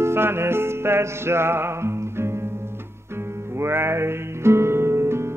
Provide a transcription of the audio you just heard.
Funny special way.